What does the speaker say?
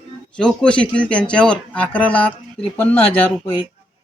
चौकशीतील त्यांच्यावर 11,53,000 रुपये.